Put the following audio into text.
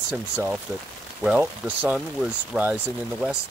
Himself that, well, the sun was rising in the west.